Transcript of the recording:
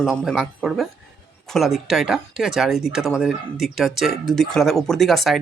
লম্বায় মার্ক করবে, খোলা দিকটা এটা, ঠিক আছে। আর এই দিকটা তোমাদের দিকটা হচ্ছে দুদিক খোলা থাকবে, উপর দিক আর সাইড।